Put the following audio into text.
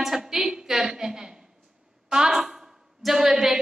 छपटी कर रहे हैं। पास जब वे।